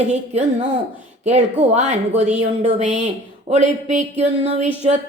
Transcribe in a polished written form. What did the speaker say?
ഹിക്കുന്നു കേൾക്കുവാൻ കൊതിയുണ്ടുമേ. ഒളിപ്പിക്കുന്നു.